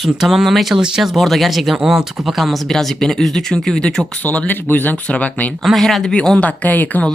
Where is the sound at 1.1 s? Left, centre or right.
Centre.